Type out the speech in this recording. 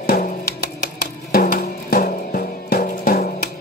(no speech)